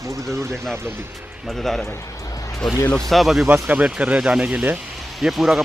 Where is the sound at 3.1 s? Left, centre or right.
Centre.